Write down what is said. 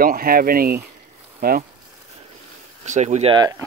Don't have any, well, looks like we got